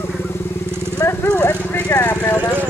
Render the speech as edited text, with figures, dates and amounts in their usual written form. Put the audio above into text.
Mazou en Stiga melden.